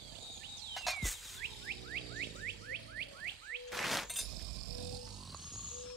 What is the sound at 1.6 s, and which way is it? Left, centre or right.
Vehicle, right.